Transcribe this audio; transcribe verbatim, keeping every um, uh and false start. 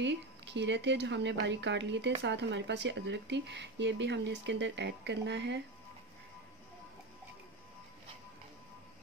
खीरे थे जो हमने बारीक काट लिए थे, साथ हमारे पास ये अदरक थी, ये भी हमने इसके अंदर ऐड करना है।